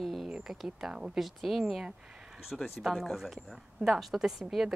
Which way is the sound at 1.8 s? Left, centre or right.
Centre.